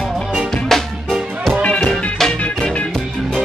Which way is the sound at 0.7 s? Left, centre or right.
Centre.